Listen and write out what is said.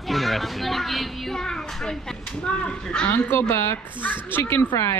Interesting. I'm gonna give you Uncle Buck's chicken fries.